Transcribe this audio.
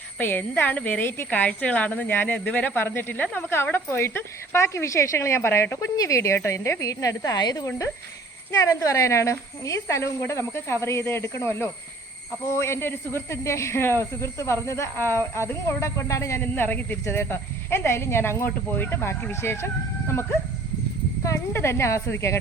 അപ്പോൾ എന്താണ് വെറൈറ്റി കാഴ്ചകളാണെന്ന് ഞാൻ ഇതുവരെ പറഞ്ഞിട്ടില്ല. നമുക്ക് അവിടെ പോയിട്ട് ബാക്കി വിശേഷങ്ങൾ ഞാൻ പറയാം കേട്ടോ. കുഞ്ഞു വീഡിയോ കേട്ടോ, എന്റെ വീടിനടുത്ത് ആയതുകൊണ്ട് ഞാനെന്ത് പറയാനാണ്, ഈ സ്ഥലവും കൂടെ നമുക്ക് കവർ ചെയ്ത് എടുക്കണമല്ലോ. അപ്പോൾ എന്റെ ഒരു സുഹൃത്ത് പറഞ്ഞത് അതും കൂടെ കൊണ്ടാണ് ഞാൻ ഇന്ന് ഇറങ്ങി തിരിച്ചത് കേട്ടോ. എന്തായാലും ഞാൻ അങ്ങോട്ട് പോയിട്ട് ബാക്കി വിശേഷം നമുക്ക് കണ്ട് തന്നെ ആസ്വദിക്കാം കേട്ടോ.